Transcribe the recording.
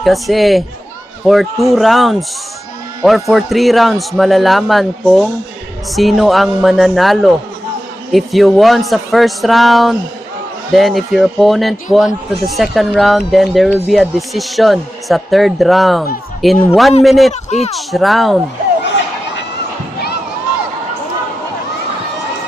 Kasi for 2 rounds or for 3 rounds, malalaman kung sino ang mananalo. If you won sa first round, then if your opponent won to the second round, then there will be a decision sa third round. In 1 minute each round.